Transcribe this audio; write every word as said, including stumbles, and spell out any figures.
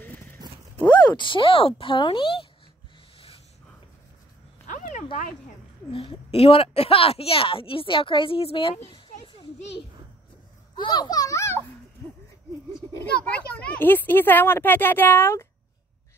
Woo, chill, pony. I'm gonna ride him. You wanna? Yeah, you see how crazy he's being? He's chasing D. You gonna fall off. You gonna break your neck. He, he said, I want to pet that dog.